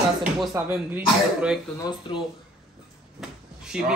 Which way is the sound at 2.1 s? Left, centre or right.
Centre.